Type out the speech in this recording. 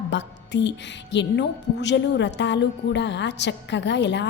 భక్తి, ఎన్నో పూజలు వ్రతాలు కూడా చక్కగా ఎలా.